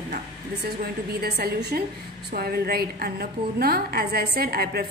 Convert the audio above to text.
This is going to be the solution. So I will write Annapoorna. As I said, I prefer